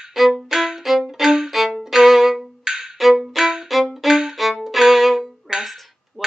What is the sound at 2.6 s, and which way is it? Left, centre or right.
Music, centre.